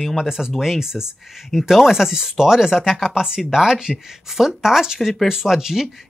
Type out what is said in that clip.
Nenhuma dessas doenças. Então, essas histórias, ela têm a capacidade fantástica de persuadir.